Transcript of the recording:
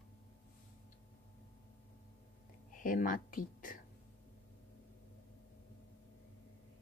Hematit.